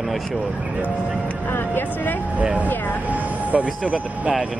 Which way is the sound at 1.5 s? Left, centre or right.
Left.